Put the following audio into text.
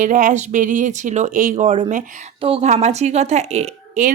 Rash বেরিয়েছিল এই গরমে। তো ঘামাচির কথা এর।